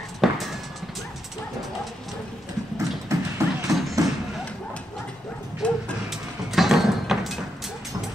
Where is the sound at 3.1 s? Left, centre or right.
Right.